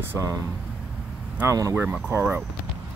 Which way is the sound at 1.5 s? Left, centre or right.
Right.